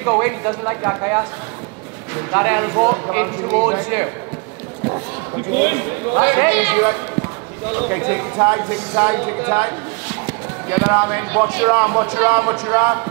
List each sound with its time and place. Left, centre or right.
0.0 s speech: right